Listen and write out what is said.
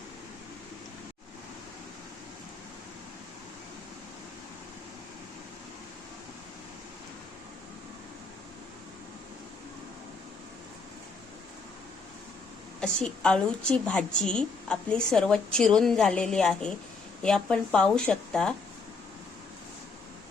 अशी आळूची भाजी आपली सर्व चिरून झालेली आहे, हे आपण पाहू शकता.